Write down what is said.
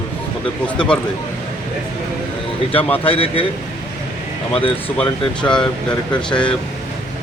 মধ্যে পৌঁছতে পারবে, এটা মাথায় রেখে আমাদের সুপারিনটেন্ডেন্ট সাহেব, ডাইরেক্টর সাহেব।